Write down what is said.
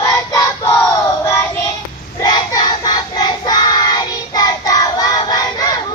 ತಪೋವನೆ ಪ್ರಥಮ ಪ್ರಸಾರಿತ ತವ ವನ.